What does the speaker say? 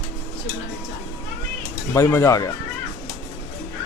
भाई मज़ा आ गया।